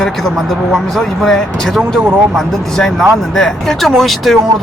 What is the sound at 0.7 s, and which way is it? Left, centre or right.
Speech, centre.